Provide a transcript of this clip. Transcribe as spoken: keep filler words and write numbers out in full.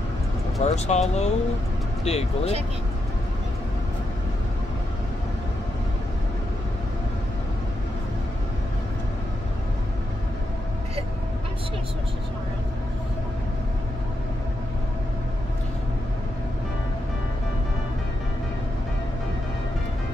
Reverse Holo Diglett. Check it. I'm just gonna switch this around.